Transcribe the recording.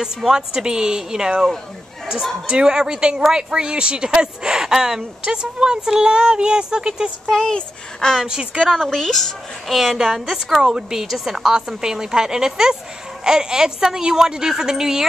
Just wants to be, you know, just do everything right for you. She does just wants love. Yes, look at this face. She's good on a leash, and this girl would be just an awesome family pet. And if something you want to do for the new year,